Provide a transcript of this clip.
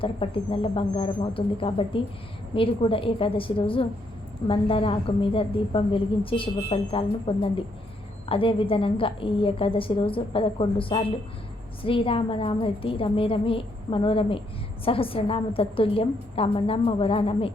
పట్టిందల్లా బంగారం అవుతుంది. కాబట్టి మీరు కూడా ఏకాదశి రోజు మందార ఆకు మీద దీపం వెలిగించి శుభ ఫలితాలను పొందండి. అదే విధంగా ఈ ఏకాదశి రోజు 11 సార్లు శ్రీరామనామతి రమే రమే మనోరమే సహస్రనామ తత్తుల్యం రామనామ వరానమే.